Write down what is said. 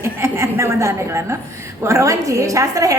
ನವಧಾನ್ಯಗಳನ್ನು ಕೊರವಂಜಿ ಶಾಸ್ತ್ರ.